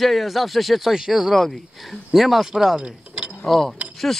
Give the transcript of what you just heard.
Dzieje, zawsze się coś się zrobi. Nie ma sprawy. O, wszystko.